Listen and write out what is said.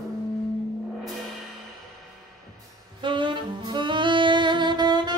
(no speech)